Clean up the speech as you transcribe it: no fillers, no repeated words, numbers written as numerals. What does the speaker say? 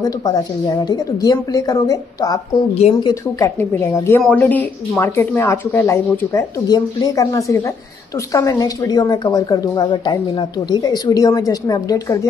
तो पता चल जाएगा, ठीक है। तो गेम प्ले करोगे तो आपको गेम के थ्रू कैटनिप मिलेगा। Game already market में आ चुका है, लाइव हो चुका है, तो गेम प्ले करना सिर्फ है, तो उसका मैं नेक्स्ट वीडियो में कवर कर दूंगा अगर टाइम मिला तो, ठीक है। इस वीडियो में जस्ट मैं अपडेट कर दिया।